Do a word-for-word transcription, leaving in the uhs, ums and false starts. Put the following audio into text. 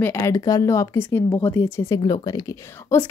में ऐड कर लो, आपकी स्किन बहुत ही अच्छे से ग्लो करेगी। उसके।